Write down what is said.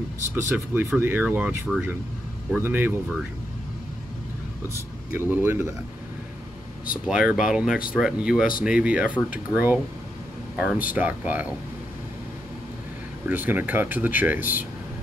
Specifically for the air launch version or the naval version. Let's get a little into that. Supplier bottlenecks threaten U.S. Navy effort to grow arms stockpile. We're just going to cut to the chase.